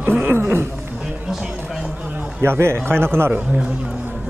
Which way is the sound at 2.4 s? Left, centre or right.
Right.